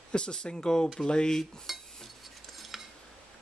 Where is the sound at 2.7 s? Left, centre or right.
Centre.